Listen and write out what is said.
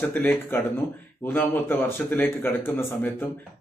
വർഷത്തിലേക്ക് കടന്നു. മൂന്നാമത്തെ വർഷത്തിലേക്ക് കടക്കുന്ന സമയത്തും